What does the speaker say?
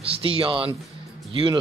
Stion